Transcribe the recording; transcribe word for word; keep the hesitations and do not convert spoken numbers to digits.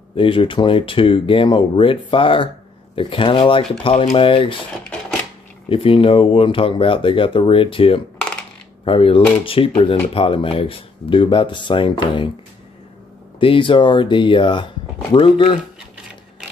These are twenty-two Gamo Red Fire. They're kind of like the Polymags. If you know what I'm talking about, they got the red tip. Probably a little cheaper than the Polymags. Do about the same thing. These are the uh, Ruger.